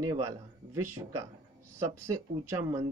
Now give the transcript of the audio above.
वाला विश्व का सबसे ऊंचा मंदिर।